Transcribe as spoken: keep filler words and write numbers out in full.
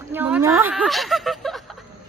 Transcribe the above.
ยอจ้า